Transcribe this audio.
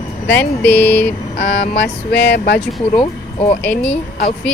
Then they must wear baju kurung or any outfit.